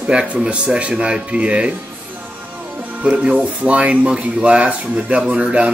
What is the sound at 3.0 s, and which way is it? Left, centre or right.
Speech, right.